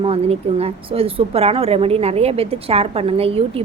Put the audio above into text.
வந்து நிற்குங்க. ஸோ இது சூப்பரான ஒரு ரெமடி. நிறைய பேர்த்துக்கு ஷேர் பண்ணுங்கள். யூடியூப்.